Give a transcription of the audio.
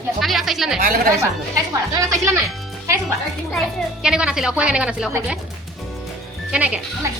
কালি ৰাস চাইছিলা নাই? তই ৰাস চাইছিলা নাই? কেনেকুৱা নাছিলে অসুৰে? কেনেকুৱা নাছিলে অসুৰটোৱে? কেনেকে?